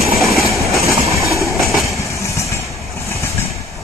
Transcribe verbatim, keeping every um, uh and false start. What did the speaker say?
(no speech)